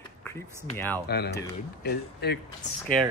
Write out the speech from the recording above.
Creeps me out, I know. Dude. It's scary.